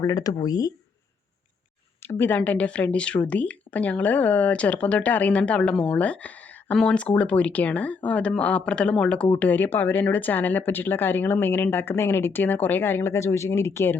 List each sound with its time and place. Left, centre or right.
0.0 s speech: centre
2.0 s speech: centre